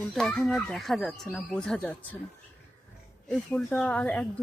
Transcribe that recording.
ফুলটা এখন আর দেখা যাচ্ছে না, বোঝা যাচ্ছে না। এই ফুলটা আর এক দু